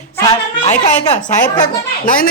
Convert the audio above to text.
साहेब, ऐका ऐका साहेब, काय नाही.